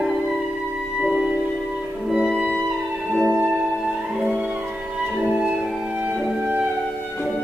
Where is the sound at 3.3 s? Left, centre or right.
Right.